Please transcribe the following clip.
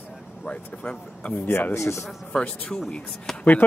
Right. If we have something in the first 2 weeks. We put